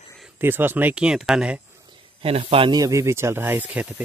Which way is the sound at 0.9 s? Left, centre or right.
Centre.